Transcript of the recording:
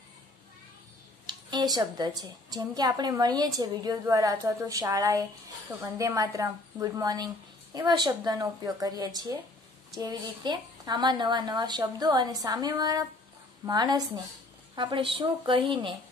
એ શબ્દ છે. જેમ કે આપણે મળીએ છીએ વિડીયો દ્વારા અથવા તો શાળાએ, તો વંદે માતરમ, ગુડ મોર્નિંગ એવા શબ્દોનો ઉપયોગ કરીએ છીએ. જેવી રીતે આમાં નવા નવા શબ્દો અને સામેવાળા માણસને આપણે શું કહીને.